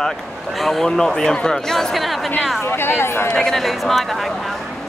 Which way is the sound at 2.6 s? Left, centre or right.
Left.